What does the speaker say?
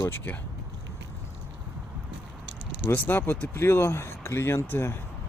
Точки. Весна, потепліло, клієнти.